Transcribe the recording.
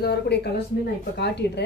இதில் வரக்கூடிய கலர்ஸுமே நான் இப்போ காட்டிடுறேன்.